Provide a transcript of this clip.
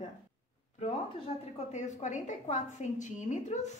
Pronto, já tricotei os 44 centímetros.